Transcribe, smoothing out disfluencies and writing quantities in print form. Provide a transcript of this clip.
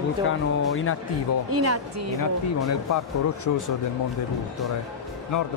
Vulcano inattivo. Inattivo nel parco roccioso del Monte Vulture, nord